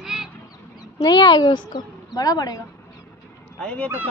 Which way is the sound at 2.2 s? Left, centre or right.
Left.